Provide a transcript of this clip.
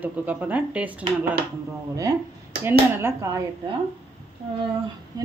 தொக்குக்கு அப்போ தான் டேஸ்ட்டு நல்லாயிருக்கும் உறவுகளே. எண்ணெய் நல்லா காயட்டும்.